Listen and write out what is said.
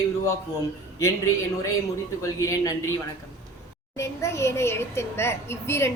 உருவாக்குவோம் என்று என் உரையை முடித்துக் கொள்கிறேன். நன்றி, வணக்கம். என்ப ஏன எழுத்தென்ப இவ்விரண்டும்.